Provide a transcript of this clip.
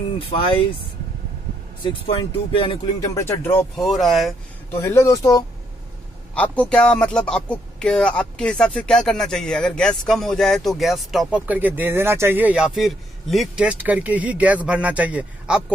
5 6.2 पे यानी cooling temperature drop हो रहा है। तो हेलो दोस्तों, आपको क्या मतलब आपके हिसाब से क्या करना चाहिए? अगर गैस कम हो जाए तो gas top up करके दे देना चाहिए या फिर लीक टेस्ट करके ही गैस भरना चाहिए? आप।